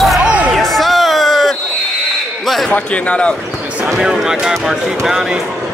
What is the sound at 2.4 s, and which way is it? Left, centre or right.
Basketball bounce, centre.